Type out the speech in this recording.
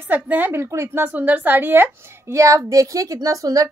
सकते हैं, बिल्कुल इतना सुंदर साड़ी है ये। आप देखिए कितना सुंदर।